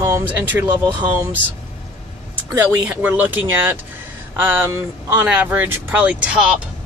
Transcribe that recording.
Homes, entry-level homes that we were looking at. On average, probably top.